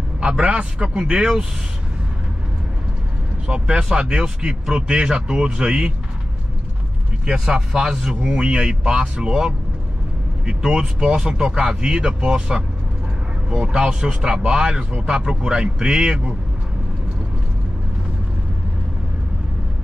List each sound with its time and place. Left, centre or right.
0.3 s speech: right
3.4 s speech: right
7.2 s speech: right
10.6 s speech: centre